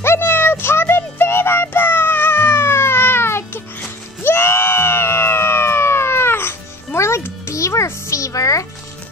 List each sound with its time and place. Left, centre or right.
0.2 s music: left
4.2 s screaming: left
7.0 s music: left
7.4 s music: left